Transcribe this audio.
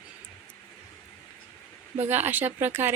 बघा अशा प्रकारे.